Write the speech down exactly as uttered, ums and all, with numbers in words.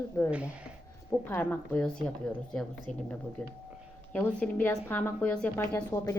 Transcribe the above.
Böyle. Bu parmak boyası yapıyoruz Yavuz Selim'le bugün. Yavuz Selim biraz parmak boyası yaparken sohbet.